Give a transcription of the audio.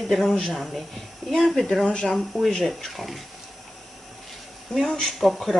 Wydrążamy. Ja wydrążam łyżeczką. Miąższ pokroję.